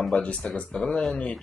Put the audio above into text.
bardziej z tego zadowoleni.